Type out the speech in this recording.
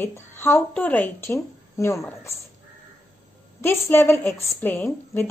How to write in numerals. This level explained with